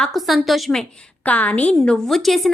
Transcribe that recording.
నాకు సంతోషమే. కానీ నువ్వు చేసిన